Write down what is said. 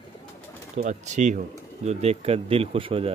तो अच्छी हो, जो देखकर दिल खुश हो जाए।